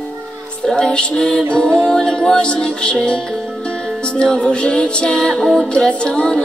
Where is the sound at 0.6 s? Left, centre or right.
Left.